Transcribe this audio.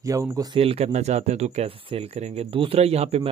या उनको सेल करना चाहते हैं तो कैसे सेल करेंगे। दूसरा यहाँ पे मैं